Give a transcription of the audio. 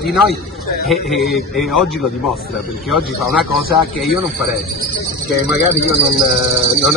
Di noi e oggi lo dimostra, perché oggi fa una cosa che io non farei, che magari io non